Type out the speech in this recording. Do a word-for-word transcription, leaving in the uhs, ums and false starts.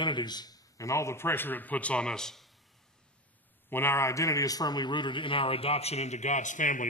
Identities and all the pressure it puts on us when our identity is firmly rooted in our adoption into God's family.